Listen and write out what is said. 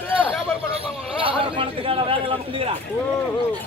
வியாபாரம் பண்ண. வியாபாரம் பண்ணதுக்கான வேலை எல்லாம் வந்துக்கிறான்.